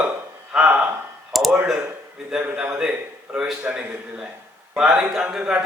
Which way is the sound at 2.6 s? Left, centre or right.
Centre.